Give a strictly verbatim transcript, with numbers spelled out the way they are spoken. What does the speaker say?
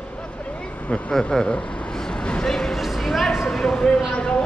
That's what it is. So you can just see right, so you don't realise how